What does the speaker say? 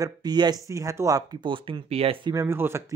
अगर PHC है तो आपकी पोस्टिंग PHC में भी हो सकती।